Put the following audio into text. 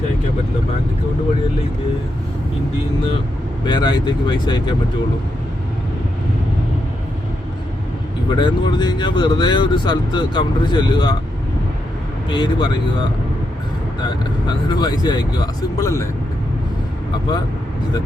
അയക്കാൻ പറ്റില്ല. Bank account വഴിയല്ലേ ഇന്ത്യയിൽ നിന്ന് വേറെ രാജ്യത്തേക്ക് പൈസ അയക്കാൻ പറ്റുള്ളൂ. ഇവിടെ എന്ന് പറഞ്ഞു കഴിഞ്ഞാൽ വെറുതെ ഒരു സ്ഥലത്ത് കൗണ്ടറിൽ ചെല്ലുക, പേര് പറയുക, അങ്ങനെ പൈസ അയക്കുക, സിമ്പിളല്ലേ? അപ്പൊ ഇതൊക്കെ.